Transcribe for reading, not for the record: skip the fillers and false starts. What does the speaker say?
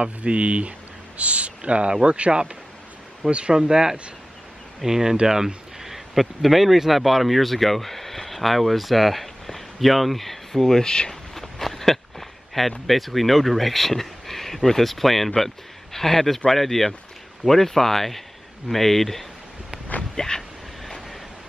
The workshop was from that. And but the main reason I bought them years ago, I was young, foolish, had basically no direction with this plan, but I had this bright idea. What if I made, yeah,